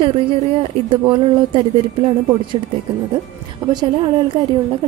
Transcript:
ചെറിയ ചെറിയ ഇതുപോലുള്ള തരിതരിപ്പിലാണ് പൊടിച്ചെടുത്തേക്കുന്നത്. അപ്പോൾ ചില ആളുകൾക്ക് അരിയുണ്ട.